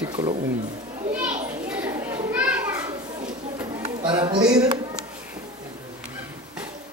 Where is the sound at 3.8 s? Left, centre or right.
Centre.